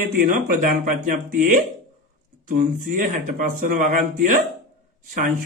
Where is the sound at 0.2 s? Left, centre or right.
Right.